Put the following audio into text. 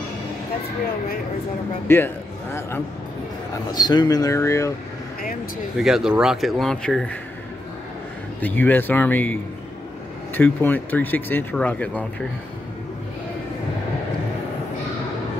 That's real, right? Or is that a replica? Yeah, I'm assuming they're real. I am too. We got the rocket launcher, the U.S. Army 2.36 inch rocket launcher.